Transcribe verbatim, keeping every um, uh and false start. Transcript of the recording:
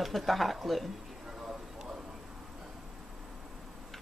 Put the hot glue.